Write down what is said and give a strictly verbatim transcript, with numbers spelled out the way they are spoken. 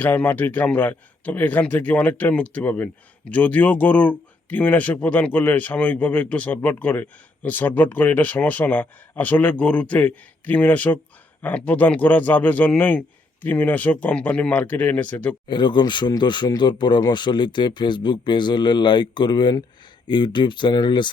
খায়, মাটি কামড়ায়, তবে এখান থেকে অনেকটাই মুক্তি পাবেন। যদিও গরুর কৃমিনাশক প্রদান করলে সাময়িকভাবে একটু ছটফট করে ছটফট করে, এটা সমস্যা না। আসলে গরুতে কৃমিনাশক প্রদান করা যাবে জন্যই কৃমিনাশক কোম্পানি মার্কেটে এনেছে। তো এরকম সুন্দর সুন্দর পরামর্শ নিতে ফেসবুক পেজ হলে লাইক করবেন, ইউটিউব চ্যানেল হলে।